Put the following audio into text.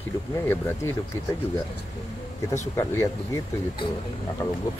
Hidupnya ya berarti hidup kita juga kita suka lihat begitu gitu. Nah kalau gue